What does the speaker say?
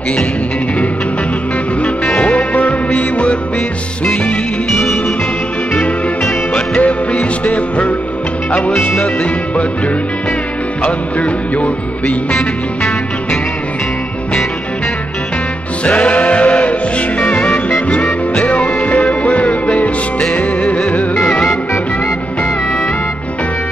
Over me would be sweet, but every step hurt. I was nothing but dirt under your feet. Sad shoes, they don't care where they step.